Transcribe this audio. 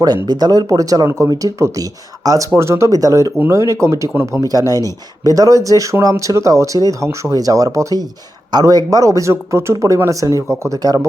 করেন বিদ্যালয়ের পরিচালন কমিটির প্রতি। আজ পর্যন্ত বিদ্যালয়ের উন্নয়নে কমিটি কোনো ভূমিকা নেয়নি। বিদ্যালয়ের যে সুনাম ছিল তা অচিরেই ধ্বংস হয়ে যাওয়ার পথেই। আরও একবার অভিযোগ, প্রচুর পরিমাণে শ্রেণীকক্ষ থেকে আরম্ভ।